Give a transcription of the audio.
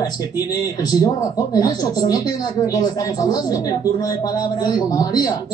Es que tiene. Pero si lleva razón en eso, pero no tiene nada que ver con lo que estamos hablando. El turno de palabra. Yo digo, María.